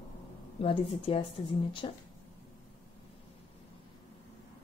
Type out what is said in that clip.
Wat is het juiste zinnetje?